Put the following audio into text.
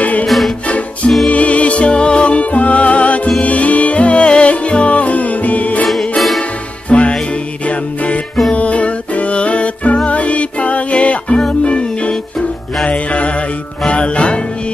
时常看见的乡里，怀念的宝岛台北的暗暝，来来吧来。